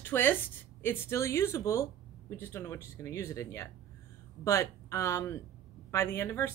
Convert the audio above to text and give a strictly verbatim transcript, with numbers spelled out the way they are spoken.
Twist, it's still usable. We just don't know what she's gonna use it in yet. But, um, by the end of our